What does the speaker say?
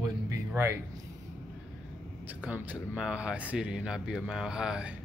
Wouldn't be right to come to the Mile High City and not be a mile high.